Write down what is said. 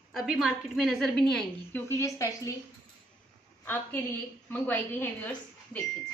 अभी मार्केट में नज़र भी नहीं आएंगी क्योंकि ये स्पेशली आपके लिए मंगवाई गई है व्यूअर्स। देखिए।